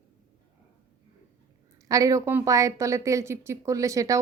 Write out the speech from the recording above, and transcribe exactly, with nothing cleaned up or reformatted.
আর এরকম পায়ের তলে তেল চিপচিপ করলে সেটাও।